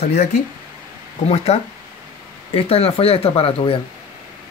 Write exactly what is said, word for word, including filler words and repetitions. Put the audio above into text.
Salida aquí, ¿cómo está? Esta es la falla de este aparato, vean.